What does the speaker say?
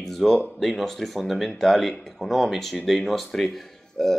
Dei nostri fondamentali economici, dei nostri